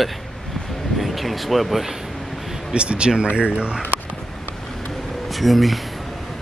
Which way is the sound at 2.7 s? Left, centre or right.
Right.